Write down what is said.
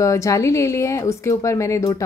जाली ले ली है, उसके ऊपर मैंने दो